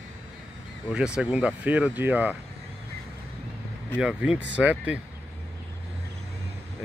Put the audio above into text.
Hoje é segunda-feira, dia 27.